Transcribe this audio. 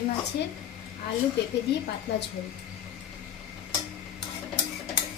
মাছের আলু পেঁপে দিয়ে পাতলা ঝোল।